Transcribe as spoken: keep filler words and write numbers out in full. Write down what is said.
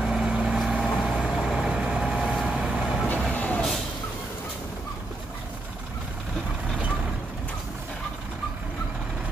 (no speech)